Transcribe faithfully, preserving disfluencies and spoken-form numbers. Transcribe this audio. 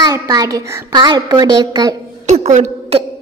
പാൽപ്പാട് പാൽപ്പൊടിയൊക്കെ ഇട്ട് കൊടുത്ത്.